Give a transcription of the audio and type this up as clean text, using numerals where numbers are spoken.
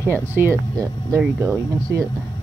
Can't see it. There you go. You can see it.